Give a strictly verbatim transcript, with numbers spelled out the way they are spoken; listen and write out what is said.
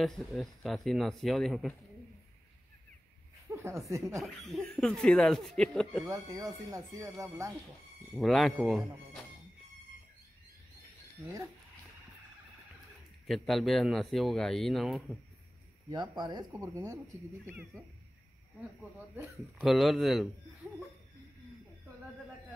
Es, es así nació, dijo que. Así nació. Así nació. Igual que yo así nací, ¿verdad? Blanco. Blanco. Bueno, mira. ¿Qué tal hubiera nacido gallina, ojo? Ya parezco porque mira lo chiquitito que soy. El color, de... color del... El color de la